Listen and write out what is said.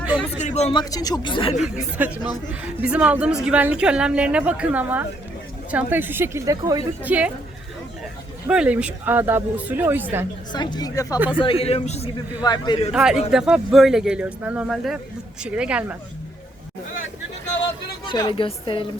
Domuz gribi olmak için çok güzel bir gün saçma. Bizim aldığımız güvenlik önlemlerine bakın ama. Çantayı şu şekilde koyduk ki böyleymiş adabı usulü, o yüzden. Sanki ilk defa pazara geliyormuşuz gibi bir vibe veriyoruz. Hayır, ilk defa böyle geliyoruz. Ben normalde bu şekilde gelmem. Şöyle gösterelim.